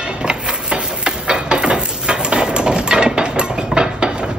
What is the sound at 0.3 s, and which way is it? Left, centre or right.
Ratchet, right.